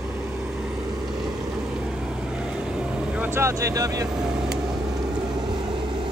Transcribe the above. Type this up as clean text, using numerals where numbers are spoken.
Hey, what's up, JW?